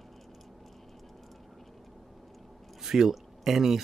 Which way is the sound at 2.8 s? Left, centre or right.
Centre.